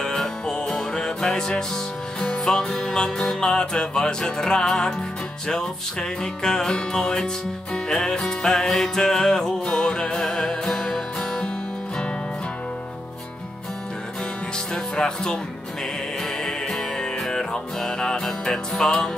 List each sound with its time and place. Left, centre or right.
0.0 s music: centre
14.7 s music: centre
16.4 s music: centre